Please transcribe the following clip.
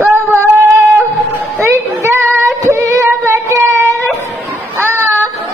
विद्यार्थी.